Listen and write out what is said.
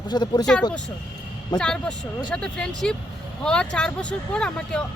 আপনার সাথে পরিচয় 4 বছর। 4 বছর ওর সাথে ফ্রেন্ডশিপ হওয়ার 4 বছর পর আমাকে।